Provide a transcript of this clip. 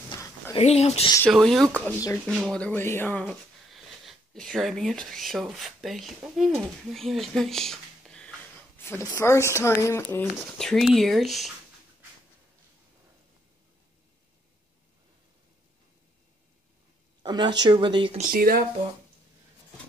I really have to show you because there's no other way of describing it. So basically, oh, my hair is nice. For the first time in 3 years, I'm not sure whether you can see that, but